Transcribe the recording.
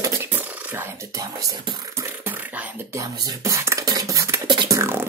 I am the damn wizard. I am the damn wizard.